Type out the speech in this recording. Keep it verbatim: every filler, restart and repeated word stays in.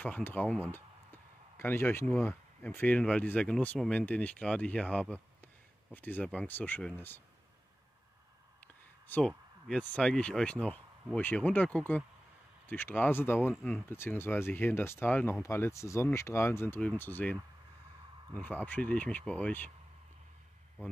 Einfach ein Traum und kann ich euch nur empfehlen, weil dieser Genussmoment, den ich gerade hier habe, auf dieser Bank so schön ist. So, jetzt zeige ich euch noch, wo ich hier runter gucke. Die Straße da unten, beziehungsweise hier in das Tal, noch ein paar letzte Sonnenstrahlen sind drüben zu sehen. Und dann verabschiede ich mich bei euch.